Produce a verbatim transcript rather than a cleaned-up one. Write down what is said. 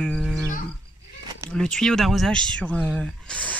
Le tuyau d'arrosage sur, euh,